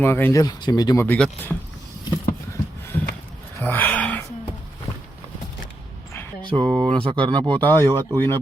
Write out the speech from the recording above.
Mga ka-angel, kasi medyo mabigat. So nasa car na po tayo at uwi na.